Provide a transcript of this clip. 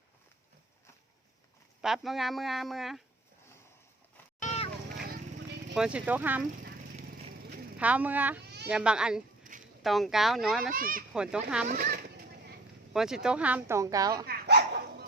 ปั๊บเมื่อเมื่อเมื่อ ฝนสิตกห้ำ พาวเมื่ออย่าบางอัน ตองเก้าน้อยมันสิฝนตกห้ำ ฝนสิตกห้ำตองเก้า